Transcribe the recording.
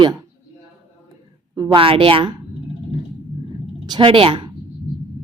वाड्या, छड्या.